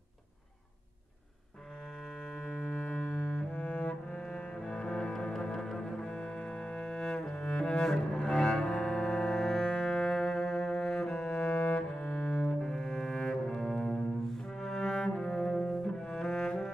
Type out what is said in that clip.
(no speech)